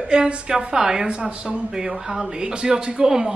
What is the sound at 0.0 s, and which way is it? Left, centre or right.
Speech, centre.